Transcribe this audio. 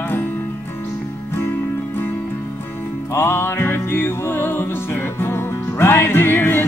On earth you wove a circle right here.